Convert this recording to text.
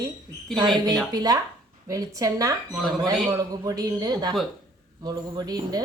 കറിവേപ്പില, വെളിച്ചെണ്ണ, മുളക് പൊടി ഉണ്ട്, മുളക് പൊടി ഉണ്ട്.